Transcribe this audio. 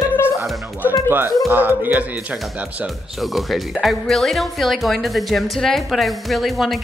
I don't know why, but you guys need to check out the episode, so go crazy. I really don't feel like going to the gym today, but I really want to